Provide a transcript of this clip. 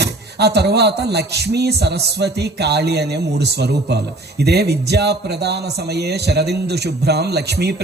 ఆ తరువాత లక్ష్మీ, సరస్వతి, కాళి అనే మూడు స్వరూపాలు. ఇదే విద్యా ప్రదాన సమయే శరదిందు శుభ్రాం లక్ష్మీ.